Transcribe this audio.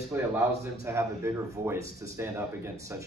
Basically allows them to have a bigger voice to stand up against such